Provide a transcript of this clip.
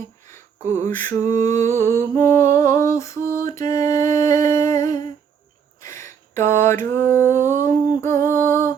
কুসুম ফুটে, তরঙ্গ।